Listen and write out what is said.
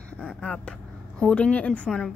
Up, holding it in front of.